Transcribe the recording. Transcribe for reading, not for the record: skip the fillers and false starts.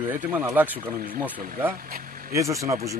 Αίτημα να αλλάξει ο κανονισμός του ΕΛΓΑ, έτσι ώστε να αποζημιώσει.